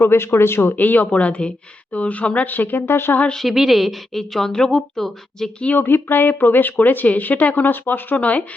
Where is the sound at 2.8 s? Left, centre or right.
Left.